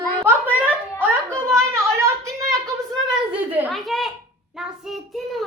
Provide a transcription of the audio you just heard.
Bak Berat, ayakkabı aynı Alaaddin'in ayakkabısına benzedi. Nasrettin.